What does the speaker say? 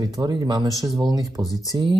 Vytvoriť. Máme 6 voľných pozícií.